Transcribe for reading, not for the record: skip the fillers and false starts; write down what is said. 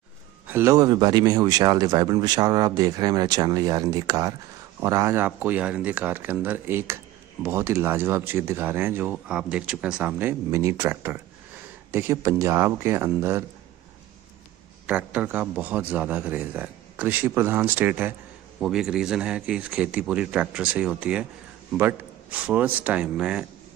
Hello everybody, मैं हूँ विशाल the vibrant विशाल और आप देख रहे हैं मेरा चैनल यार इन दी कार। और आज आपको यार इन दी कार के अंदर एक बहुत ही लाजवाब चीज़ दिखा रहे हैं जो आप देख चुके हैं सामने, मिनी ट्रैक्टर। देखिए, पंजाब के अंदर ट्रैक्टर का बहुत ज़्यादा क्रेज़ है। कृषि प्रधान स्टेट है, वो भी एक रीज़न है कि खेती पूरी ट्रैक्टर से ही होती है। But first time मैं